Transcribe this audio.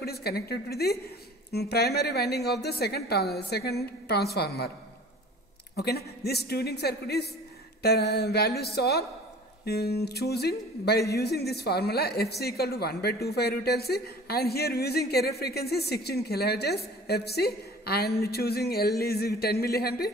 Is connected to the primary winding of the second transformer. Okay, now this tuning circuit is values are choosing by using this formula, Fc equal to 1 by 2 pi root LC, and here using carrier frequency 16 kilohertz Fc and choosing L is 10 millihenry.